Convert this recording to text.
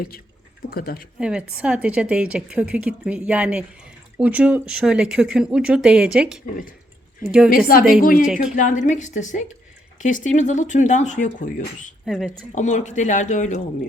Bu kadar. Evet, sadece değecek. Kökü gitmiyor. Yani ucu şöyle, kökün ucu değecek. Evet. Gövdesi Mesela begonyayı değmeyecek. köklendirmek istesek kestiğimiz dalı tümden suya koyuyoruz. Evet. Ama orkidelerde öyle olmuyor.